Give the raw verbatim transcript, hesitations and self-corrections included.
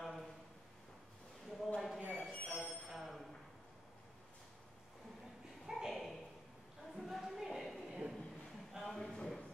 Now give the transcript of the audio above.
Um, the whole idea of, um, hey, I'm so glad you made it. Um,